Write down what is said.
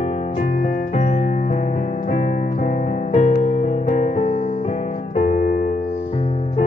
(no speech)